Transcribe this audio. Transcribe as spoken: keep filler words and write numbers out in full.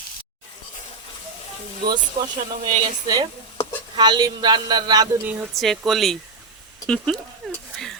গোস কষানো হয়ে গেছে। হালিম রান্নার রাঁধুনি হচ্ছে কলি।